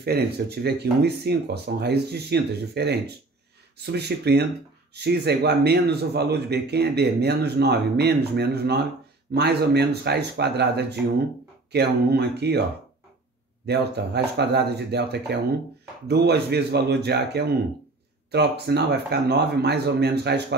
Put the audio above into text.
Diferentes. Eu tive aqui 1 e 5, ó, são raízes distintas, diferentes. Substituindo, x é igual a menos o valor de b. Quem é b? Menos 9, menos menos 9, mais ou menos raiz quadrada de 1, que é 1 aqui, ó. Delta, raiz quadrada de delta, que é 1, duas vezes o valor de a, que é 1. Troca o sinal, vai ficar 9 mais ou menos raiz quadrada.